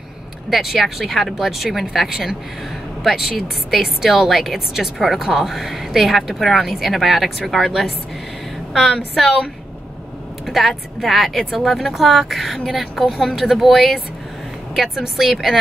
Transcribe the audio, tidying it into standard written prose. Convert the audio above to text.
That she actually had a bloodstream infection, but they still, like, it's just protocol. They have to put her on these antibiotics regardless. So that's that. It's 11 o'clock. I'm gonna go home to the boys, get some sleep, and then